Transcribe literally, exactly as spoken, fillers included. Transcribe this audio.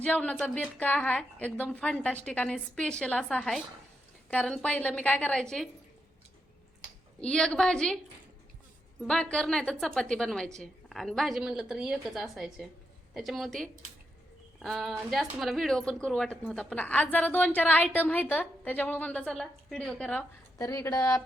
जेवणाचा बेत काय आहे, एकदम फंटास्टिक आणि स्पेशल असा आहे. कारण पहिलं मी काय करायचे, एक भाजी भाकर नाही तर चपाती बनवायची आणि भाजी म्हणलं तर एकच असायचे. त्याच्यामुळे ती अं, जास्त मला व्हिडिओ पण करू वाटत नव्हता. पण आज जरा दोन चार आयटम आहेत, त्याच्यामुळे म्हणलं चला व्हिडिओ करावं. तर इकडं.